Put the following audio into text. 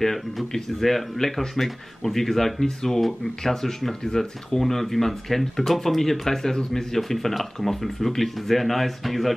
Der wirklich sehr lecker schmeckt und wie gesagt nicht so klassisch nach dieser Zitrone, wie man es kennt. Bekommt von mir hier preis-leistungsmäßig auf jeden Fall eine 8,5. Wirklich sehr nice. Wie gesagt,